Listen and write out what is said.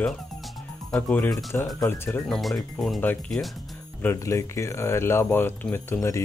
ആ കോരിയെടുത്ത കൾച്ചർ നമ്മൾ ഇപ്പോൾ ഉണ്ടാക്കിയ ബ്രെഡിലേക്ക് എല്ലാ ഭാഗത്തും എത്തുന്ന രീതിയിൽ.